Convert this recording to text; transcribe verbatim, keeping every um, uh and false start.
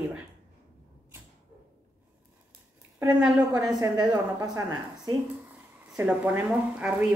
Préndanlo con encendedor, no pasa nada, ¿sí? Se lo ponemos arriba.